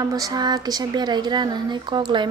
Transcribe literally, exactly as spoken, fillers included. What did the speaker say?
Bwsa kisa beraigrana hinui kok lai.